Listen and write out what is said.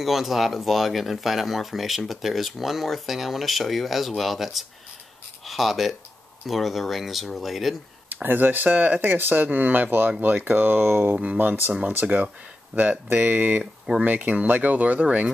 Go into the Hobbit vlog and find out more information, but there is one more thing I want to show you as well that's Hobbit, Lord of the Rings related. As I said, I think I said in my vlog like, oh, months and months ago, that they were making Lego Lord of the Rings.